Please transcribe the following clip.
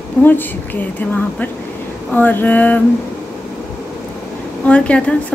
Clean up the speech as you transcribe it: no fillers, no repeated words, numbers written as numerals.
पहुंच गए थे वहाँ पर। और क्या था?